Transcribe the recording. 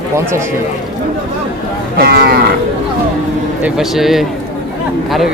85। এই পাশে আরো।